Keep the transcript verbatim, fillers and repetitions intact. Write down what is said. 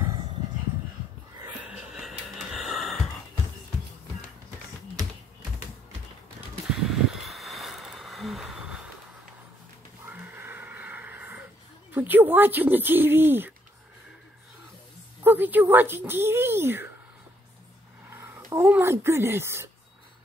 What you watching the T V? Look at you watching T V. Oh my goodness.